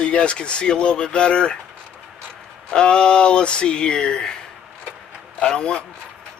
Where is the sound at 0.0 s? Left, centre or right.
Left.